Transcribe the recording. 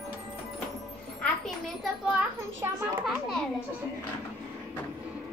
A pimenta eu vou arranjar uma panela.